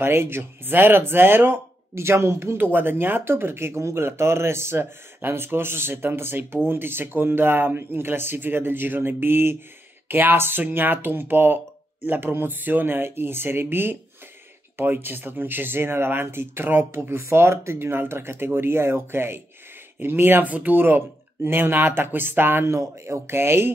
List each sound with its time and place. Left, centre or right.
0.0 s speech: right
22.7 s speech: right